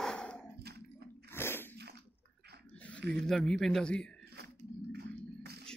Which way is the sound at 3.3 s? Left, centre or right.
Centre.